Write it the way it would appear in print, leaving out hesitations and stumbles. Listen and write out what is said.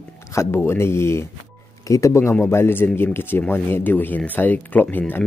khat bou anei e. Kei tabanga Mobile Legend game kichem hon het diu hin Cyclops hin.